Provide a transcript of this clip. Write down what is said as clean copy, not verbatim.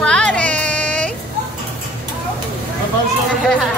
Friday.